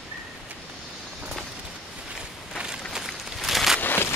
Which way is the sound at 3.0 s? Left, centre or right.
Centre.